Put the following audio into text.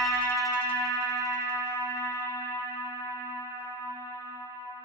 (no speech)